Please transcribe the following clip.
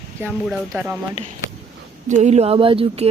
જાંબુડા ઉતારવા માટે. જોઈ લો આ બાજુ કે.